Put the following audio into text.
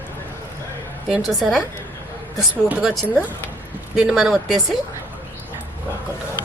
ఏం చూసారా ఎంత స్మూత్గా వచ్చిందో. దీన్ని మనం ఒత్తేసి.